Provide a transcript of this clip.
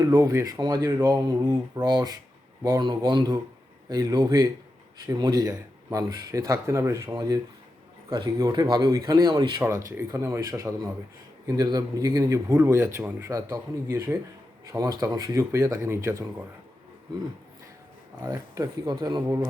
লোভে সমাজের রং, রূপ, রস, বর্ণ, গন্ধ, এই লোভে সে মজে যায় মানুষ। সে থাকতে না পারে সে সমাজের কাছে গিয়ে ওঠে, ভাবে ওইখানেই আমার ঈশ্বর আছে, ওইখানে আমার ঈশ্বর সাধনা হবে। কিন্তু এটা নিজেকে নিজে ভুল বোঝাচ্ছে মানুষ। আর তখনই গিয়ে সে সমাজ তখন সুযোগ পেয়ে যায় তাকে নির্যাতন করা। আর একটা কী কথা যেন বলবো।